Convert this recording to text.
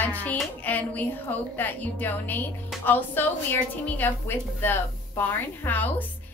Watching, and we hope that you donate. Also, we are teaming up with the Barnhouse.